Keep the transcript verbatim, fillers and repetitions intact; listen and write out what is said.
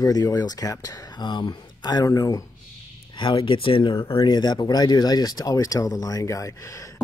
Where the oil's kept. Um, I don't know how it gets in or, or any of that, but what I do is I just always tell the line guy.